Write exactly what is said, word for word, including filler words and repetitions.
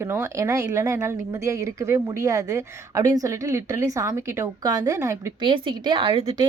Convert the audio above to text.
ஏன்னா இல்லைன்னா என்னால் நிம்மதியாக இருக்கவே முடியாது அப்படின்னு சொல்லிட்டு லிட்ரலி சாமிக்கிட்ட உட்காந்து நான் இப்படி பேசிக்கிட்டே அழுதுகிட்டே.